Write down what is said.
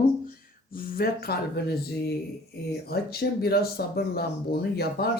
Ve kalbinizi açın. Biraz sabırla bunu yapar.